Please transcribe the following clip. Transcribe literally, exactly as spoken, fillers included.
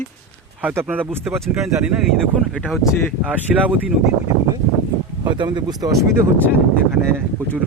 হয়তো আপনারা বুঝতে পারছেন কারণ জানি না। এই দেখুন, এটা হচ্ছে শিলাবতী নদী। ওই যে দূরে, হয়তো আমাদের বুঝতে অসুবিধে হচ্ছে, এখানে প্রচুর।